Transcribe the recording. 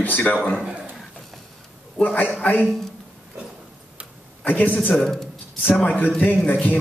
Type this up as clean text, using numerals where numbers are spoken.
See that one? Well, I guess it's a semi-good thing that came.